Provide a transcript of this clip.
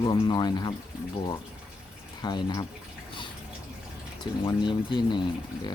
รวมนอยนะครับ บวก ไทยนะครับ ถึงวันนี้วันที่1เดือน